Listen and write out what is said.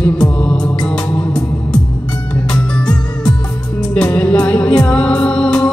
Bỏ câu để lại nhau.